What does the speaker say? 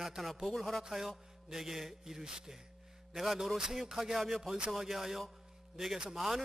나타나 복을 허락하여 내게 이르시되 내가 너로 생육하게 하며 번성하게 하여 네게서 많은